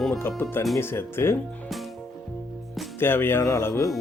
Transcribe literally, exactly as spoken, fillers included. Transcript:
மூணு கப்பு தண்ணி சேர்த்து தேவையான அளவு.